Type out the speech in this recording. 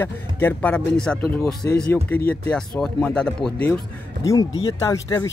Quero parabenizar todos vocês e eu queria ter a sorte mandada por Deus de um dia estar entrevistando.